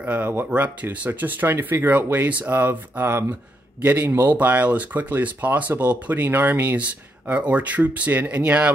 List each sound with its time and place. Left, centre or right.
0.0 s speech: right